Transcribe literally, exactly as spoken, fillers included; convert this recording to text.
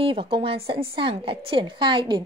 Và công an sẵn sàng đã triển khai đến.